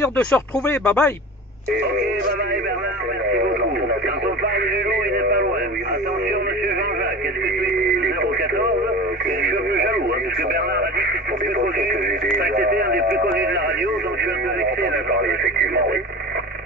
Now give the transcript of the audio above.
De se retrouver, bye bye. Ok, bye bye Bernard, merci beaucoup. Quand on parle du loup, il n'est pas loin. Attention monsieur Jean-Jacques, est-ce que tu es 014? Je suis un peu jaloux, hein, puisque Bernard a dit que c'était plus connu, enfin, que c'était un des plus connus de la radio, donc je suis un peu vexé là. Parler, effectivement, oui.